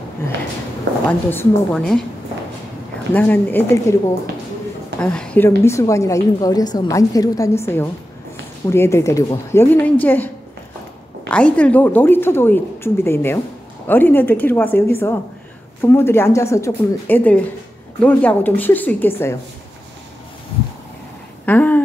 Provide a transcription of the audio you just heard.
완도 수목원에 나는 애들 데리고 이런 미술관이나 이런 거 어려서 많이 데리고 다녔어요. 우리 애들 데리고. 여기는 이제 아이들도 놀이터도 준비되어 있네요. 어린애들 데리고 와서 여기서 부모들이 앉아서 조금 애들 놀게 하고 좀 쉴 수 있겠어요.